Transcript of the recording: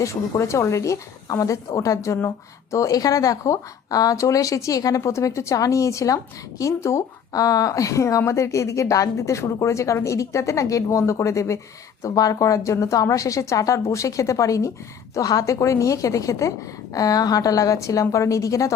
শুরু করেছে অলরেডি আমাদের ওঠার জন্য। তো এখানে দেখো চলে এসেছি। এখানে প্রথমে একটু চা নিয়েছিলাম, কিন্তু আমাদেরকে এদিকে ডাক দিতে শুরু করেছে, কারণ এদিকটাতে না গেট বন্ধ করে দেবে তো বার করার জন্য। তো আমরা শেষে চাটা আর বসে খেতে পারিনি, তো হাতে করে নিয়ে খেতে খেতে হাঁটা লাগাচ্ছিলাম, কারণ এদিকে না।